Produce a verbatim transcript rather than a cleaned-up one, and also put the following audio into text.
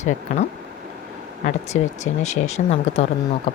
വെക്കണം. അടച്ച് വെച്ചതിന് ശേഷം നമുക്ക് തുറന്ന് നോക്കാം.